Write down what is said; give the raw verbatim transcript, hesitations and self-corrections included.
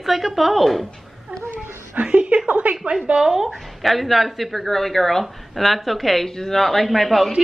It's like a bow. I don't like You don't like my bow? Gabby's not a super girly girl, and that's okay. She does not like my bow. Do